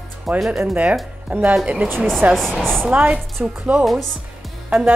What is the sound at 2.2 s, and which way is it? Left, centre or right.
A woman's voice, right.